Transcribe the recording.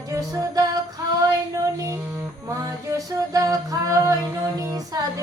যশোদা খাওয়াই ননি, মা যশোদা খাওয়াই ননি। সাধে।